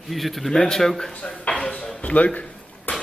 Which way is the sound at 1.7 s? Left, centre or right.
Left.